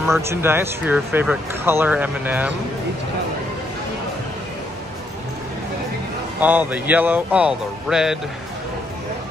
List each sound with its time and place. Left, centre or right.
0.0 s speech: centre
6.4 s speech: centre